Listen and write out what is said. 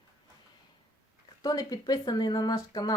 Хто не підписаний на наш канал,